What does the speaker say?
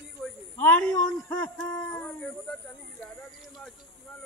Ari on.